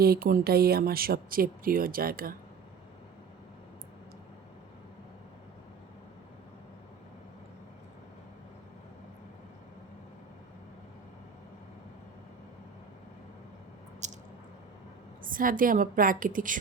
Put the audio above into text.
এই কোনটাই আমার সবচেয়ে প্রিয় জায়গা। ছাদে আমার প্রাকৃতিক।